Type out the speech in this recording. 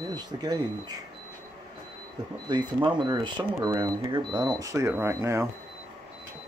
Here's the gauge. The thermometer is somewhere around here, but I don't see it right now.